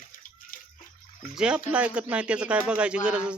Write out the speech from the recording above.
जे आपलं ऐकत नाही त्याचं काय बघायची गरजच.